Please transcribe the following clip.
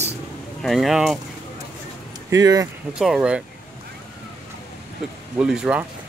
Hang out here. It's all right. Look, Willie's Rock.